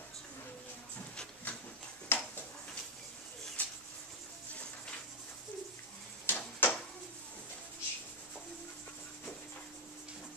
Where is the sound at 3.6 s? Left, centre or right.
Left.